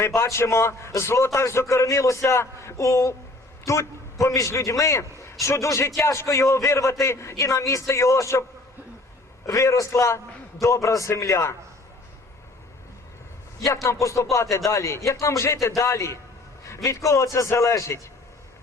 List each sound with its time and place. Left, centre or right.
0.2 s a man's voice: left
9.5 s a man's voice: left
13.8 s a man's voice: left